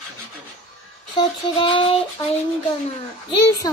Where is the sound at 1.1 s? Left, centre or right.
Centre.